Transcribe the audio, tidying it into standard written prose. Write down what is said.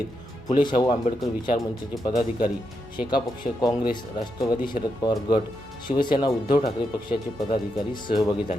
फुले शाहू आंबेडकर विचार मंचचे पदाधिकारी, शेका पक्ष, काँग्रेस, राष्ट्रवादी शरद पवार गट, शिवसेना उद्धव ठाकरे पक्षाचे पदाधिकारी सहभागी झाले.